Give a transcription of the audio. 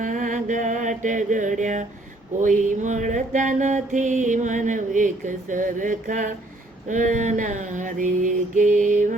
ગાંઠ ગળ્યા, કોઈ મળતા નથી મન એક સરખા રે કેવા.